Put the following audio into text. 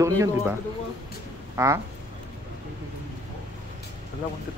Doon yun, di ba? Ha? Wala, 1.